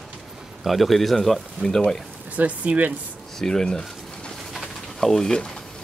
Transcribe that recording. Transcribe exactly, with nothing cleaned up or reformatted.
Ah, okay, this one is what? Winter white. So Syrians. Syrian. Uh. How old is it?